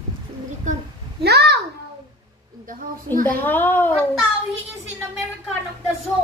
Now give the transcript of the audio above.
American. No! In the house. In the house. But now he is in American of the zoo.